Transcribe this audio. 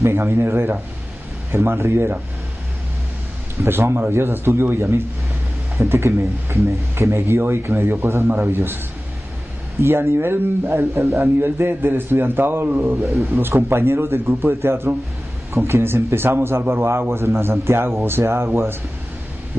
Benjamín Herrera, Germán Rivera, personas maravillosas, Tulio Villamil, gente que me guió y que me dio cosas maravillosas. Y a nivel del estudiantado, los compañeros del grupo de teatro con quienes empezamos, Álvaro Aguas, Hernán Santiago, José Aguas,